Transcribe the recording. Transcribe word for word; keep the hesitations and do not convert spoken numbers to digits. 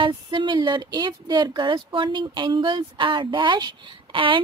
Similar if their corresponding angles are dash and.